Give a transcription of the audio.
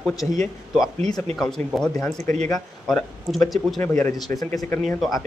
चाहिए तो आप प्लीज़ अपनी काउंसलिंग बहुत ध्यान से करिएगा। और कुछ बच्चे पूछ रहे हैं भैया रजिस्ट्रेशन कैसे करनी है, तो आप।